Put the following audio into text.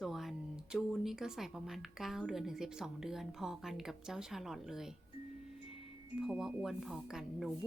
ส่วนจูนนี่ก็ใส่ประมาณ 9 เดือนถึง 12 เดือน พอกันกับเจ้าชาลอตเลย เพราะว่าอ้วนพอกันหนู